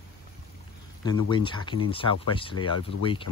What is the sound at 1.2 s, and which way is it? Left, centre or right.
Speech, centre.